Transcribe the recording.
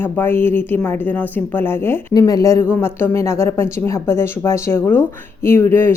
ಹಬ್ಬ ಈ ರೀತಿ ಮಾಡಿದ್ವಿ ನಾವು ಸಿಂಪಲ್ ಆಗಿ. ನಿಮ್ಮೆಲ್ಲರಿಗೂ ಮತ್ತೊಮ್ಮೆ ನಾಗರ ಪಂಚಮಿ ಹಬ್ಬದ ಶುಭಾಶಯಗಳು. ಈ ವಿಡಿಯೋ.